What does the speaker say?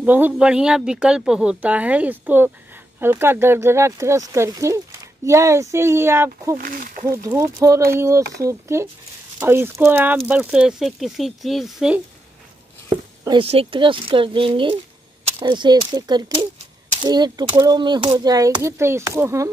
बहुत बढ़िया विकल्प होता है। इसको हल्का दरदरा क्रश करके या ऐसे ही आप खूब खूब धूप हो रही हो सूख के, और इसको आप बस ऐसे किसी चीज़ से ऐसे क्रश कर देंगे, ऐसे ऐसे करके, तो ये टुकड़ों में हो जाएगी। तो इसको हम।